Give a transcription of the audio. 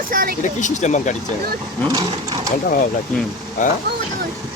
এটা কি সিস্টেম মান কাটিচ্ছে? ঘন্টা হয় নাকি? হ্যাঁ।